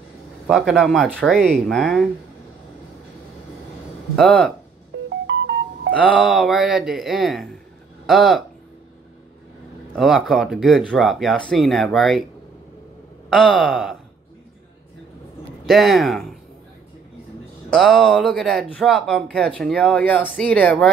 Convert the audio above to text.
Fucking up my trade, man. Up. Oh, right at the end. Up. Oh, I caught the good drop. Y'all seen that, right? Down. Oh, look at that drop I'm catching, y'all. Y'all see that, right?